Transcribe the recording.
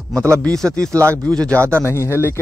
मतलब 20 से 30 लाख व्यूज ज़्यादा नहीं है, लेकिन।